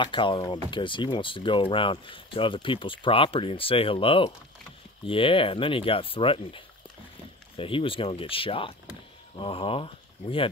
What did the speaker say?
Collar on because he wants to go around to other people's property and say hello. Yeah, and then he got threatened that he was going to get shot. Uh-huh. We had